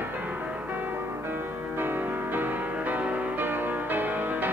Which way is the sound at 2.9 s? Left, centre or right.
Right.